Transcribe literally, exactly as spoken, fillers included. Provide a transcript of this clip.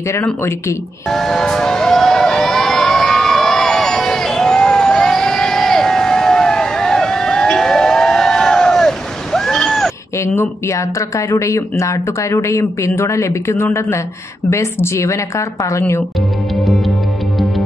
സ്വീകരണം ഒരുക്കി. എങ്ങും യാത്രക്കാരുടെയും നാട്ടുകാരുടെയും പിന്തുണ ലഭിക്കുന്നുണ്ടെന്ന് ബസ് ജീവനക്കാർ പറഞ്ഞു.